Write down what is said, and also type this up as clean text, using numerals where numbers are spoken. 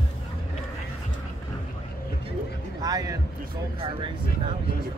High-end go-kart racing. Now he's just